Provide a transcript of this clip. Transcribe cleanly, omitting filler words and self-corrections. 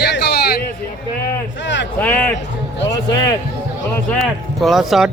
30, 51, 60, 1660, 1660. 1660.